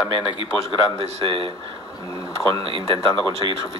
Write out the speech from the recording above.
También equipos grandes intentando conseguir su.